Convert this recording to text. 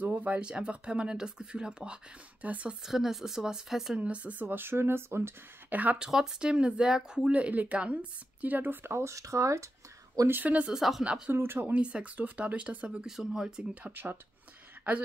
So, weil ich einfach permanent das Gefühl habe, oh, da ist was drin, es ist sowas Fesselndes, es ist sowas Schönes. Und er hat trotzdem eine sehr coole Eleganz, die der Duft ausstrahlt. Und ich finde, es ist auch ein absoluter Unisex-Duft, dadurch, dass er wirklich so einen holzigen Touch hat. Also